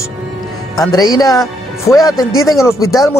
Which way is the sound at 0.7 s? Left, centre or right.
Centre.